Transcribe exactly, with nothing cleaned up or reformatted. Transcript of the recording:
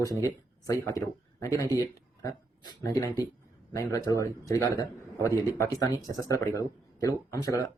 ಘೋಷಣೆಗೆ ಸಹಿ ಹಾಕಿದವು. Nineteen ninety eight nineteen ninety nine ರ ಚಳಿಗಾಲದ ಅವಧಿಯಲ್ಲಿ ಪಾಕಿಸ್ತಾನಿ ಸಶಸ್ತ್ರ ಪಡೆಗಳು ಕೆಲವು ಅಂಶಗಳ.